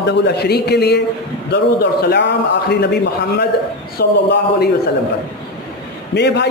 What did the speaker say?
वहदहू ला शरीक के लिए, दरूद और सलाम आखिरी नबी मोहम्मद सल्लल्लाहु अलैहि वसल्लम पर। मेरे भाई।